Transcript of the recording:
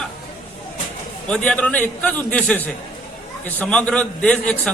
પદયાત્રાનો એક જ ઉદ્દેશ્ય છે કે સમગ્ર દેશ એક.